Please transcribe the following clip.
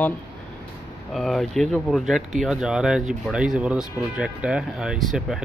ये जो प्रोजेक्ट किया जा रहा है जी, बड़ा ही ज़बरदस्त प्रोजेक्ट है। इससे पहले।